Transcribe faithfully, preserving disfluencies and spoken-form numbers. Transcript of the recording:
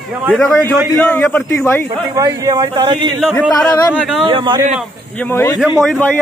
ये देखो ये ज्योति है, ये प्रतीक भाई, प्रतीक भाई, ये हमारी तारा जी, ये तारा बहन, ये हमारे ये मोहित, ये मोहित भाई।